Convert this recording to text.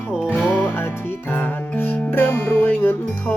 ขออธิษฐาน ร่ำรวยเงินท